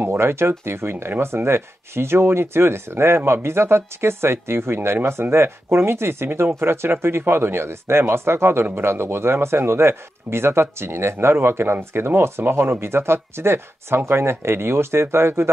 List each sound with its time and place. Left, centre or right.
0.0 s a man's voice: right